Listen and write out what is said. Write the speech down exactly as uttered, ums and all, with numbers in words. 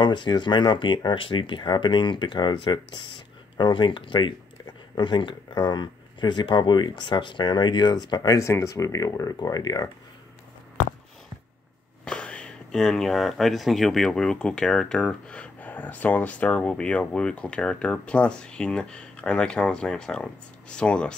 Obviously, this might not be actually be happening because it's, I don't think they, I don't think, um, FizzyPop will accept fan ideas, but I just think this would be a really cool idea. And yeah, I just think he'll be a really cool character. Solar Star will be a really cool character. Plus, he, I like how his name sounds. Solar.